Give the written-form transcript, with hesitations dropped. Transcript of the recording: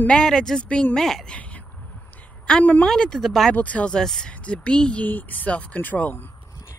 Mad at just being mad. I'm reminded that the Bible tells us to be ye self-controlled.